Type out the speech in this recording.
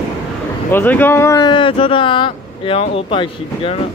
我是讲的车头，用500时间了。